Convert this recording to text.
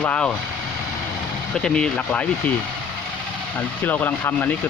วาล์ว ก็จะมีหลากหลายวิธี ที่เรากำลังทำกันนี้คือ